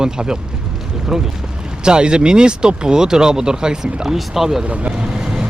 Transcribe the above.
답이 없대. 네, 그런 게 있어. 자, 이제 미니스토프 들어가 보도록 하겠습니다. 미니스탑이 아니라.